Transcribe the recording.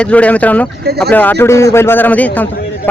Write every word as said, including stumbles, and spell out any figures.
जोड्या मित्रांनो आपल्या आठवडी बैल बाजारामध्ये थांबतो.